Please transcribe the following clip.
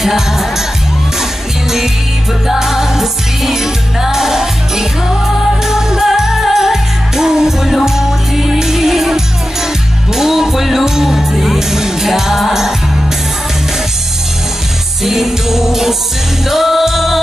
Nilibot ang distrito na ikaw naman pupulutin, pupulutin ka. Sinusundo.